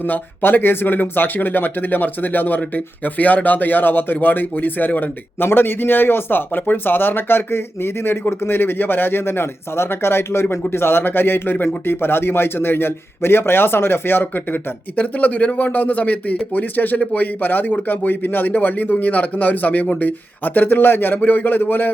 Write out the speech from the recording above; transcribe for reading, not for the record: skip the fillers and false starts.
പല കേസുകളിലും സാക്ഷികളില്ല, മറ്റതില്ല, മറിച്ചതില്ല എന്ന് പറഞ്ഞിട്ട് FIR ഇടാൻ തയ്യാറാവാത്ത ഒരുപാട് പോലീസുകാർ ഇവിടെ ഉണ്ട്. നമ്മുടെ നീതിന്യായ വ്യവസ്ഥ പലപ്പോഴും സാധാരണക്കാർക്ക് നീതി നേടിക്കൊടുക്കുന്നതിൽ വലിയ പരാജയം തന്നെയാണ്. സാധാരണക്കാരായിട്ടുള്ള ഒരു പെൺകുട്ടി, സാധാരണക്കാരിയായിട്ടുള്ള ഒരു പെൺകുട്ടി പരാതിയുമായി ചെന്ന് കഴിഞ്ഞാൽ വലിയ പ്രയാസമാണ് ഒരു FIR ഒക്കെ ഇട്ട് കിട്ടാൻ. ഇത്തരത്തിലുള്ള ദുരനുഭവം ഉണ്ടാകുന്ന സമയത്ത് പോലീസ് സ്റ്റേഷനിൽ പോയി പരാതി കൊടുക്കാൻ പോയി പിന്നെ അതിന്റെ വള്ളിയും തൂങ്ങി നടക്കുന്ന ഒരു സമയം കൊണ്ട് അത്തരത്തിലുള്ള ഞരമ്പ് രോഗികൾ ഇതുപോലെ